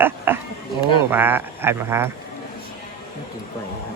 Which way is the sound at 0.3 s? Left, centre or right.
Centre.